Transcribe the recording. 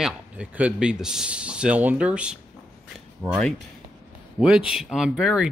It could be the cylinders, right? Which I'm very